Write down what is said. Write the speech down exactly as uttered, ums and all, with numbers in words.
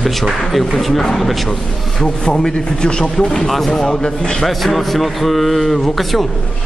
Belles choses. Et on continue à faire de belles choses. Donc former des futurs champions qui Ah, seront en haut de l'affiche. Ben, c'est notre, c'est notre vocation.